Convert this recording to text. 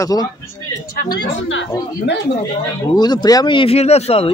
O'zi прямо efirda siz.